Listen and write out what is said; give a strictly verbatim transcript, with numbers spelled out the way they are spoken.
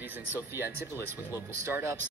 In Sophia Antipolis with local startups.